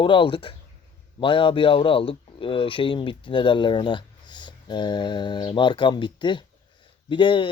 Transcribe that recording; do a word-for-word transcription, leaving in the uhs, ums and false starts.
Aldık. Bayağı bir yavru aldık. Ee, şeyim bitti, ne derler ona. Ee, markam bitti. Bir de.